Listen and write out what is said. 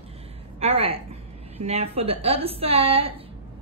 All right, now for the other side.